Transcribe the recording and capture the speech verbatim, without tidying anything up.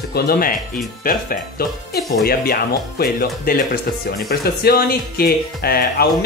Secondo me il perfetto. E poi abbiamo quello delle prestazioni, prestazioni che eh, aumentano.